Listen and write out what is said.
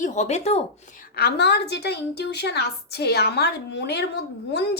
হবে তো? আমার যেটা ইনটিউশন আসছে, আমার মনের মন।